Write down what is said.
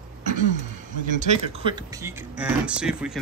We can take a quick peek and see if we can